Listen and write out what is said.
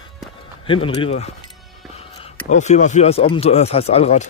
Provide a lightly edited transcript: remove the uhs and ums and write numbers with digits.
Hin und rüber. Oh, 4x4 ist oben, das heißt Allrad.